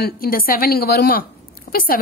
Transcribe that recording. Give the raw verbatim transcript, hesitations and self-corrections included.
இந்த செவன் இங்க வருமா? அப்ப செவன்.